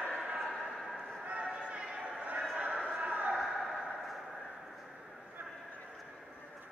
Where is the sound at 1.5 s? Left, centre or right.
Right.